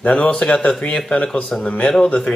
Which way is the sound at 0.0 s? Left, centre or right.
Left.